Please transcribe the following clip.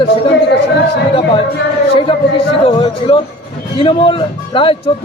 সেখান থেকে সুযোগ সুবিধা পায়, সেটা প্রতিষ্ঠিত হয়েছিল। তৃণমূল প্রায় 14।